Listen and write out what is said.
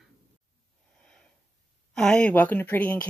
Hi, welcome to Pretty and